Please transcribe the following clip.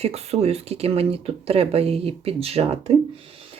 Фіксую, скільки мені тут треба її піджати.